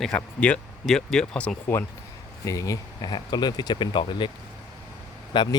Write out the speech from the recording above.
นี่ครับเยอะเยอะเยอะพอสมควร นี่อย่างนี้นะฮะก็เริ่มที่จะเป็นดอกเล็กๆแบบนี้